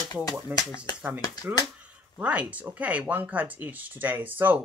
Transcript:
What message is coming through? Right, okay, one card each today. So